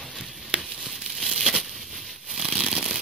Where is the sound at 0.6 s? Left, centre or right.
Centre.